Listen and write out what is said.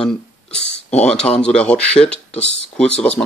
Ist momentan so der Hot Shit, das Coolste, was man